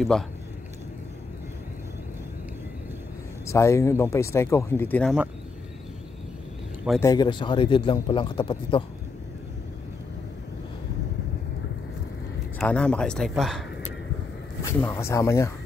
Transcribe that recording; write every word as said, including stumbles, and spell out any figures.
Iba. Sayang yung ibang pa-strike ko, hindi tinama. White tiger at saka redhead lang palang katapat nito. Sana maka-strike pa yung mga kasama niya.